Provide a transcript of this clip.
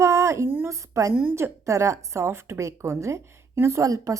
ಇನ್ನೂ ಸ್ಪಂಜ್ ಥರ ಸಾಫ್ಟ್ ಬೇಕು ಅಂದರೆ ಇನ್ನು ಸ್ವಲ್ಪ.